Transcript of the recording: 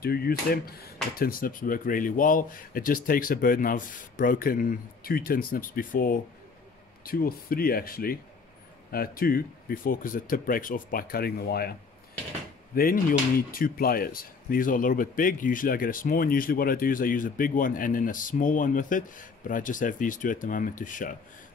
Do use them. The tin snips work really well. It just takes a burden. I've broken two tin snips before, two or three actually, two before, because the tip breaks off by cutting the wire. Then you'll need two pliers. These are a little bit big. Usually I get a small one. Usually what I do is I use a big one and then a small one with it, but I just have these two at the moment to show.